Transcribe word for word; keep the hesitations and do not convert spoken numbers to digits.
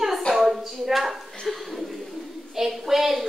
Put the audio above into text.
Mia soggira. E quella.